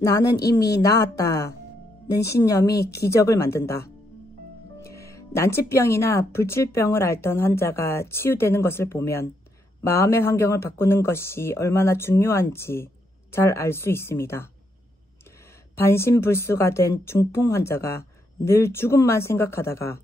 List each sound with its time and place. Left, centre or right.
0.0 s speech: centre
15.7 s speech: centre